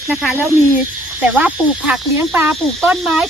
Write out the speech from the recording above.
นะคะ แล้วมีแต่ว่าปลูกผักเลี้ยงปลาปลูกต้นไม้